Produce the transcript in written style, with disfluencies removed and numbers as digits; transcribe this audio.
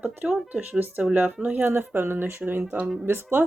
Patreon теж виставляв, але я не впевнена, що він там безплатний.